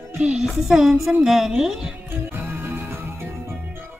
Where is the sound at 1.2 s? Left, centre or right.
Centre.